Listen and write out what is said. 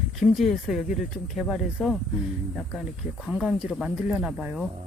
김제에서 여기를 좀 개발해서 약간 이렇게 관광지로 만들려나 봐요.